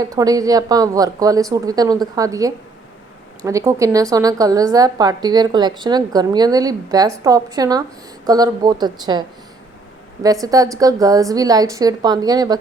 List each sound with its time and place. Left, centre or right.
0.0 s speech: centre
10.4 s speech: centre